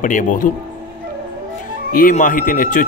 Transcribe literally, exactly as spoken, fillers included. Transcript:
ಪಡೆಯಬಹುದು. ಈ ಮಾಹಿತಿಯನ್ನು ಹೆಚ್ಚು.